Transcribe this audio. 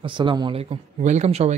আসসালামু আলাইকুম, welcome সবাই।